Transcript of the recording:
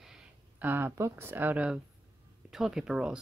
books out of toilet paper rolls.